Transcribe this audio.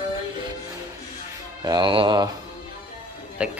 Còn tất.